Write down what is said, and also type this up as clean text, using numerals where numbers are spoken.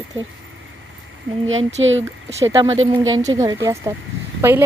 इथे मुंग्यांचे शेतामध्ये मुंग्यांची घरटी असतात. पहिले.